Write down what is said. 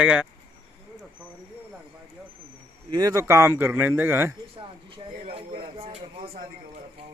ये तो काम करना इंदे का है।